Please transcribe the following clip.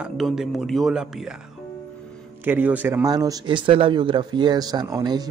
Donde murió lapidado. Queridos hermanos, esta es la biografía de San Onésimo.